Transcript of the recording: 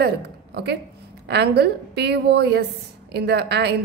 இருக்குது. Okay, angle POS இந்த.